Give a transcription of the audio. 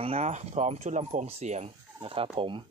นะพร้อมชุดลำโพงเสียงนะครับผม